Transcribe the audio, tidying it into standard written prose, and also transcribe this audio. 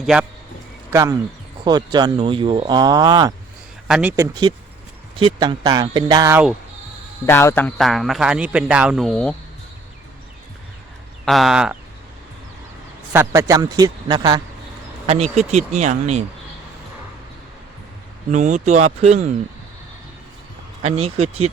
ยับ ก้ำโคจรหนูอยู่ อ๋อ อันนี้เป็นทิศต่างๆ เป็นดาว ดาวต่างๆนะคะ อันนี้เป็นดาวหนู สัตว์ประจำทิศนะคะ อันนี้คือทิศอีหยังนี่ หนูตัวผึ้ง อันนี้คือทิศ